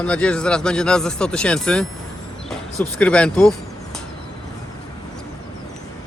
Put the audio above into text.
Mam nadzieję, że zaraz będzie nas ze 100 tysięcy subskrybentów.